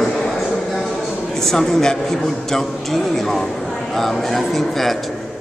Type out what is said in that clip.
It's something that people don't do any longer. And I think that